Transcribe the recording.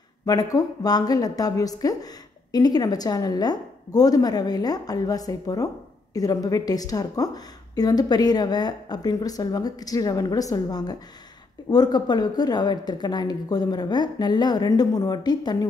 வணக்கம், வாங்க லதா வியூஸ்க்கு. இன்றைக்கி நம்ம சேனலில் கோதுமை ரவையில் அல்வா செய்ய போகிறோம். இது ரொம்பவே டேஸ்ட்டாக இருக்கும். இது வந்து பெரிய ரவை அப்படின்னு கூட சொல்லுவாங்க, கிச்சடி ரவைன்னு கூட சொல்லுவாங்க. ஒரு கப் அளவுக்கு ரவை எடுத்திருக்கேன் நான் இன்றைக்கி. கோதுமை ரவை நல்லா 2-3 வாட்டி தண்ணி.